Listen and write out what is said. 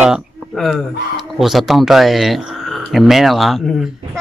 Hu xov tooj rau me no los?